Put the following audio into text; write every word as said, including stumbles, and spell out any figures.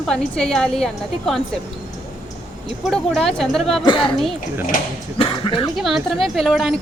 పని చేయాలి అన్నది కాన్సెప్ట్. ఇప్పుడు కూడా చంద్రబాబు గారిని పెళ్లికి మాత్రమే పిలవడానికి.